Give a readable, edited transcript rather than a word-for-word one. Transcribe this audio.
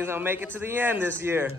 Gonna make it to the end this year.